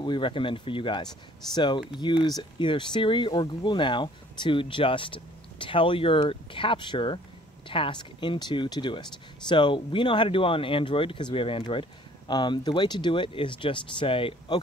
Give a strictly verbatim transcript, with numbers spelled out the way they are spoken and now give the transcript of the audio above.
We recommend for you guys. So use either Siri or Google Now to just tell your capture task into Todoist. So we know how to do it on Android because we have Android. Um, the way to do it is just say, okay,